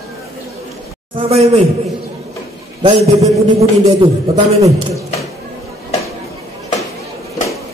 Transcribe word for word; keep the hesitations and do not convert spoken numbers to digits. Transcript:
Sampai mai. Dai pepe buni-buni dia tu. Pertama mai.